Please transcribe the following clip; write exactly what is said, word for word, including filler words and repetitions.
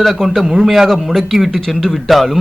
அக்கௌண்ட்டை முழுமையாக முடக்கிவிட்டு சென்று விட்டாலும்.